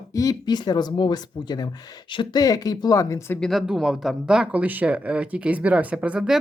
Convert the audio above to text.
І після розмови з Путіним, що те, який план він собі надумав там, да, коли ще тільки збирався президент.